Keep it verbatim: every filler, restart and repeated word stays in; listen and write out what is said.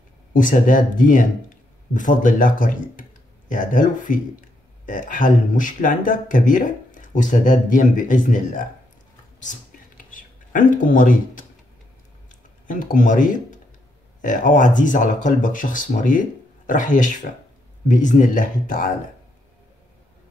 وسداد دين بفضل الله قريب. يا دلو في حل مشكلة عندك كبيرة وسداد دين بإذن الله. بسم الله. عندكم مريض، عندكم مريض أو عزيز على قلبك شخص مريض راح يشفى بإذن الله تعالى.